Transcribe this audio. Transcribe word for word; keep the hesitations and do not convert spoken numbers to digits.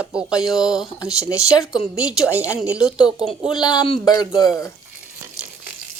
Po kayo, ang sinishare kong video ay ang niluto kong ulam burger.